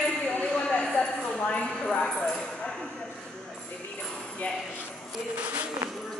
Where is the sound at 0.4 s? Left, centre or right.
Left.